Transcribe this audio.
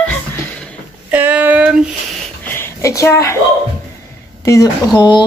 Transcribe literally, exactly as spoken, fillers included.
Um, ik ga deze roze.